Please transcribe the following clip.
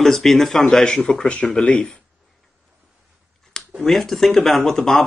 Has been the foundation for Christian belief. We have to think about what the Bible